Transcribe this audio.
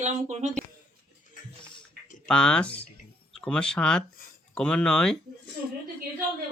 5, 7, 9।